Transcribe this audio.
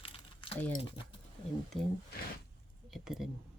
Ayan. And then, ito rin.